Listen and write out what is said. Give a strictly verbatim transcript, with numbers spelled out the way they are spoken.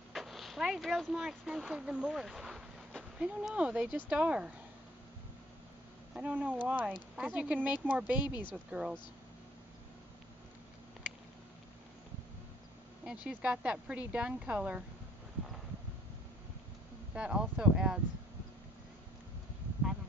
Why are girls more expensive than boys? I don't know. They just are. I don't know why. Because you can make more babies with girls. And she's got that pretty dun color. That also adds.